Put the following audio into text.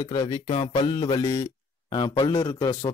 இருக்கிற வீக்கம், பல்லு வலி, பல்லு இருக்கிற.